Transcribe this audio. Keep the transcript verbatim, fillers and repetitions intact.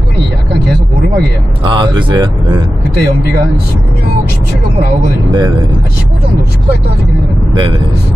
분이 약간 계속 오르막이에요. 아, 그러세요? 네. 그때 연비가 한 십육, 십칠 정도 나오거든요. 네네. 한 십오 정도, 십구까지 떨어지긴 해요. 네네.